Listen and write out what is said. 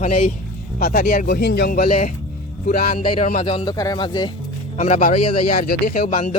এখন এই পাথারিয়ার গহীন জঙ্গলে পুরা আন্দাইরের মাঝে, অন্ধকারের মাঝে আমরা বারোইয়া যাই। আর যদি কেউ বান্ধব।